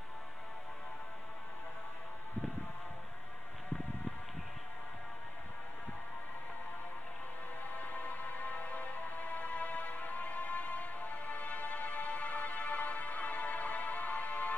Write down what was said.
(no speech)